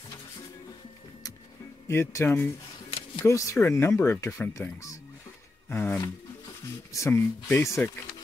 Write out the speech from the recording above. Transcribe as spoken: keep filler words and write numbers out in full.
It um, goes through a number of different things. Um, some basic